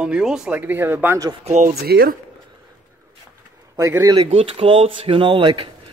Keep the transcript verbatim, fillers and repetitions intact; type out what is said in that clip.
Use. Like we have a bunch of clothes here, like really good clothes, you know, like.